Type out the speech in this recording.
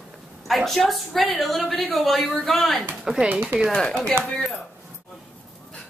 I just read it a little bit ago while you were gone. Okay, you figure that out. Okay, I'll figure it out.